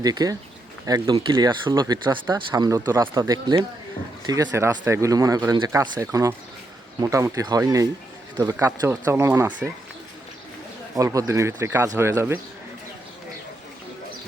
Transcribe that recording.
দিকে একদম clear 16 fit রাস্তা। সামনেও তো রাস্তা দেখলেন, ঠিক আছে। রাস্তা এগুলো মনে করেন যে কাজ এখনও মোটামুটি হয়নি, তবে কাজ চলমান আছে, অল্প দিনের ভিতরে কাজ হয়ে যাবে।